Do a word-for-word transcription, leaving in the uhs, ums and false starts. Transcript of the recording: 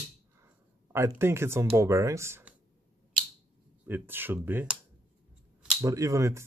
I think it's on ball bearings. It should be. But even it,